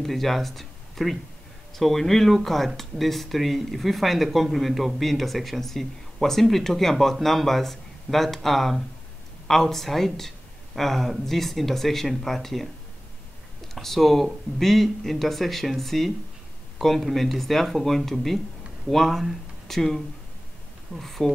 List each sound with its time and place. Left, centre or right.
0.0 s speech: centre
13.7 s speech: centre
21.0 s speech: centre